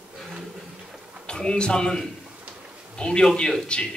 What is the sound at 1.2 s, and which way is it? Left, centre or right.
A man's voice, left.